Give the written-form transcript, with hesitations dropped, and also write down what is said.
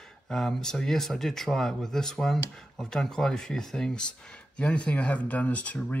So yes, I did try it with this one. I've done quite a few things. The only thing I haven't done is to